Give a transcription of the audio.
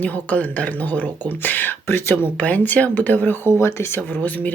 Календарного року. При цьому пенсія буде враховуватися в розмірі